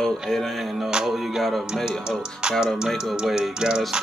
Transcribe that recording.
It ain't no hope, you gotta make hope, gotta make a way, gotta.